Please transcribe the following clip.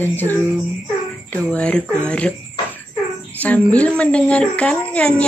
Jarum, wareg-wareg sambil mendengarkan nyanyian.